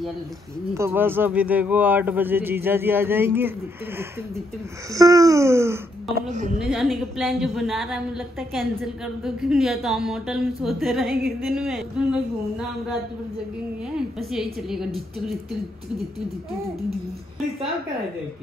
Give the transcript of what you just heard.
तो बस अभी देखो 8 बजे जीजा जी आ जाएंगे। हम लोग घूमने जाने का प्लान जो बना रहा है, मुझे लगता है कैंसिल कर दो, क्यों नहीं तो हम होटल में सोते रहेंगे दिन में, तुम लोग घूमना, हम रात भर जगेंगे, बस यही चलेगा।